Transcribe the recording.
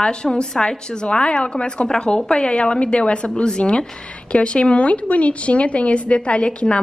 Acha uns sites lá, ela começa a comprar roupa e aí ela me deu essa blusinha, que eu achei muito bonitinha, tem esse detalhe aqui na